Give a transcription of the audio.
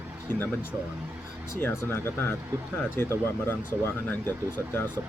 ชินบัญชร Jayāsanāgatā buddhā jetvā māraṃ savāhanaṃ, catusaccāsabhaṃ